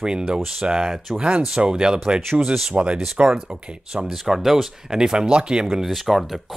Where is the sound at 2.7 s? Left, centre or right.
Right.